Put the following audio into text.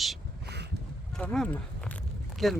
Tamam mı? Gel.